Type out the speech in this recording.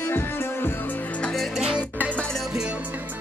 I don't know. I just ain't buy no pill.